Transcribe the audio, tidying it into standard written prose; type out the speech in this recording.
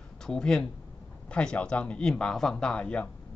图片太小张，你硬把它放大一样。